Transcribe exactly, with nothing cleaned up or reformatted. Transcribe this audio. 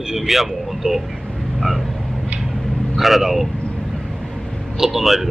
準備はもう本当、あの、体を整える。